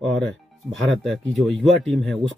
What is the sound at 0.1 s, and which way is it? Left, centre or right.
Speech, centre.